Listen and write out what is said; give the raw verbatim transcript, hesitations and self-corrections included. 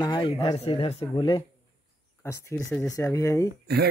है इधर से इधर से गोले अस्थिर से जैसे अभी है।